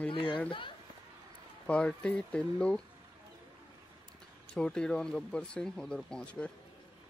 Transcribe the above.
Milli and party Tillu छोटी don Gabbar Singh उधर पहुंच गए।